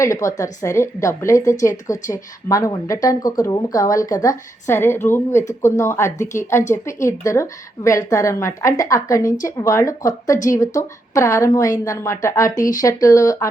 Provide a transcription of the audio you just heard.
వెళ్ళిపోతారు. సరే డబ్బులైతే చేతికొచ్చాయి, మనం ఉండటానికి ఒక రూమ్ కావాలి కదా, సరే రూమ్ వెతుక్కుందాం అద్దెకి అని చెప్పి ఇద్దరు వెళ్తారనమాట. అంటే అక్కడి నుంచి వాళ్ళు కొత్త జీవితం ప్రారంభమైందనమాట. ఆ టీ షర్ట్లు.